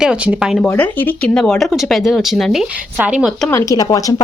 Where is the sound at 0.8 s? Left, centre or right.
Left.